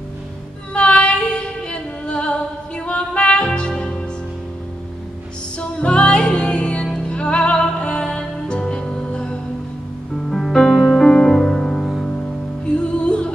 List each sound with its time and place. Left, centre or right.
0.7 s music: left
5.6 s music: left
10.3 s music: centre
12.7 s music: left